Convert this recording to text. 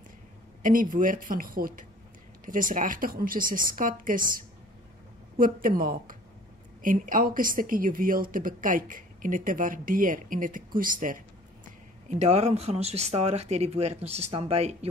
in die woord van God. Dit is regtig om soos 'n skatkis oop te maak en elke stukkie juweel te bekyk en dit te waardeer en dit te koester. En daarom gaan ons so stadig deur die woord. Ons is dan by